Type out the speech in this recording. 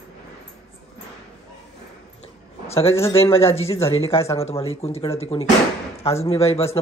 सगळ्यात जास्त दैन माझ्या आजीचीच झालेली, काय सांगा तुम्हाला, इकून तिकडं तिकून इकडं. अजून मी बाई बसनं.